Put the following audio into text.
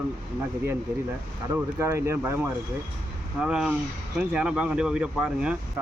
என்ன தெரியாதுன்னு தெரியல. கடவுள் இருக்காரா இல்லையான்னு பயமாக இருக்குது. அதனால் ஃப்ரெண்ட்ஸ் யாரும் பாருங்க, கண்டிப்பாக வீடியோ பாருங்கள்.